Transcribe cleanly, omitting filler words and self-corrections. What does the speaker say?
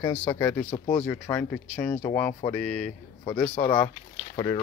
Socket, if suppose you're trying to change the one for this other, for the